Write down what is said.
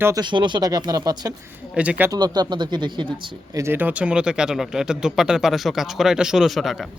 এটা হচ্ছে 1600 টাকা আপনারা পাচ্ছেন। এই যে ক্যাটালগটা আপনাদেরকে দেখিয়ে দিচ্ছি, এই যে এটা হচ্ছে মূলত ক্যাটালগটা, এটা দোপাট্টার পাড়াশো কাজ করা, এটা 1600 টাকা।